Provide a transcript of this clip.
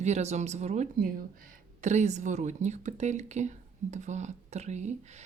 Дві разом з зворотньою, три зворотніх петельки, 2, 3.